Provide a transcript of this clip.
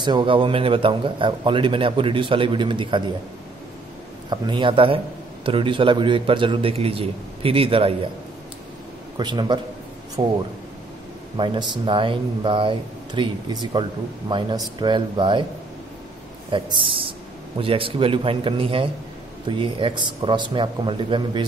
होगा वो मैंने बताऊंगा, ऑलरेडी मैंने आपको रिड्यूस वाले वीडियो में दिखा दिया है। आप नहीं आता है तो रिड्यूस वाला वीडियो एक बार जरूर देख लीजिए, फिर इधर आइए। Question number 4, -9/3 is equal to -12/x। मुझे x की वैल्यू फाइंड करनी है तो ये x cross में आपको मल्टीप्लाई में भेज।